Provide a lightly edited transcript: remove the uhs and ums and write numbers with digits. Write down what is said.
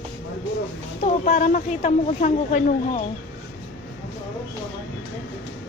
Ito, para makita mo kung saan ko kinuha, oh.